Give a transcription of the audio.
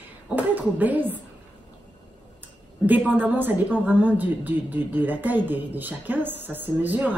On peut être obèse, dépendamment, ça dépend vraiment de la taille de chacun, ça se mesure.